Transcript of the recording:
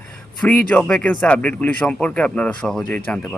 Free job vacancy আপডেটগুলি সম্পর্কে আপনারা সহজেই জানতে পারবেন।